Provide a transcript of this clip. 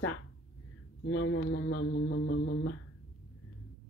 Mama, mama, mama, mama, mama.